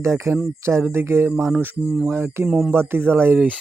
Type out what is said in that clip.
দেখেন চারিদিকে মানুষ কি মোমবাতি জ্বালাই রইছে।